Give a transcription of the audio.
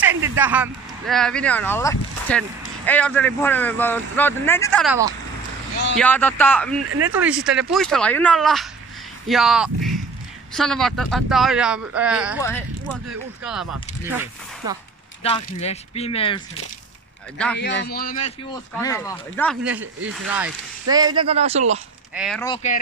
Sentin tähän videon alle. Sen ei Anteli puhelimen, vaan no, näitä kanava. Ja ne tuli sitten ne puistolla junalla ja sanovat, että Hei, mulla tuli uusi kanava nimi. No. Darkness, pimeys. Darkness. Ei oo, mulla on myöskin uusi kanava. Hei, darkness is light. Se ei, mitä kanava sulla? Ei, Rocker.